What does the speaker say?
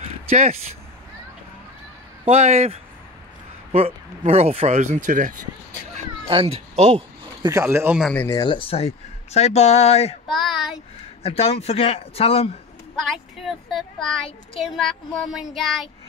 Jess, wave. We're all frozen to death. And oh, we've got a little man in here. Let's say bye. Bye. And don't forget, tell them. Like and subscribe to my mum and dad.